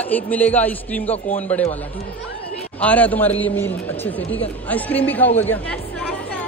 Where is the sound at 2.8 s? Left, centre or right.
Centre.